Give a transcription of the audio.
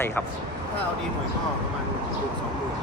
ครับ ถ้าเอาดีหน่อยก็ประมาณ10,000-20,000